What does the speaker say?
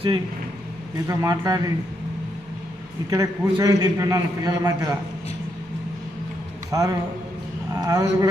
మీతో మాట్లాడి ఇక్కడే కూర్చొని తింటున్నాను పిల్లల మధ్యలో. సారు ఆ రోజు కూడా.